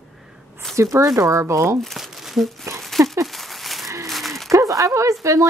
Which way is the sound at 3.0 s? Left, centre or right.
Right.